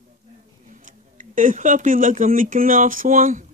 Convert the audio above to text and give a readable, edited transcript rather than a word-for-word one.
It's probably like a Mickey Mouse one.